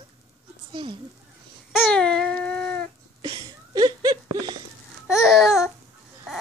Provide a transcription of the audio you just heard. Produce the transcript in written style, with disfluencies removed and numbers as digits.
What's that?